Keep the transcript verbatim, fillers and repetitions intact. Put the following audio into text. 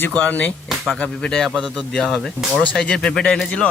কিছু করার নেই, এই পাকা পেঁপেটাই আপাতত দেওয়া হবে। বড় সাইজের পেঁপেটা এনেছিল।